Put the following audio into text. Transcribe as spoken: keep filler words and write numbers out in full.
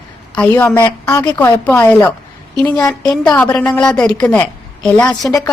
അയ്യോ അമ്മേ, ആകെ കുഴപ്പമായല്ലോ. ഇനി ഞാൻ എന്ത് ആഭരണങ്ങളാ ധരിക്കുന്നേ? എല്ലാം അച്ഛന്റെ.